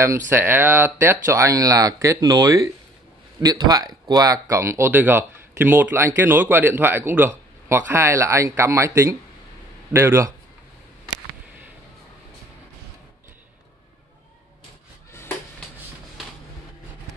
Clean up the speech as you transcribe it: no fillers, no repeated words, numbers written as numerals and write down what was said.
Em sẽ test cho anh là kết nối điện thoại qua cổng OTG. Thì một là anh kết nối qua điện thoại cũng được, hoặc hai là anh cắm máy tính đều được.